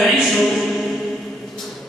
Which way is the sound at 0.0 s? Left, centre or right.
Centre.